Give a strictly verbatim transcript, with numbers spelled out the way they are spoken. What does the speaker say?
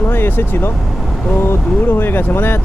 হয় এসেছিল, তো দূর হয়ে গেছে মানে।